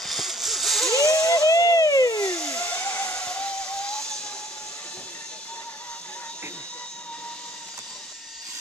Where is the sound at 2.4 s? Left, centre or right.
Left.